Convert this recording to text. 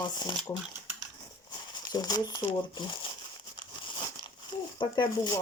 Цього сорту. Ну, таке буває.